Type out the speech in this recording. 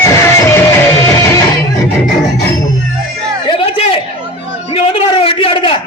ஏ பாச்சி, இங்க வந்து பாரு, வெட்டி ஆடுங்க.